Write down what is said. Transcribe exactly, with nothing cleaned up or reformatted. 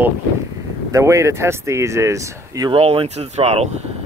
The way to test these is you roll into the throttle.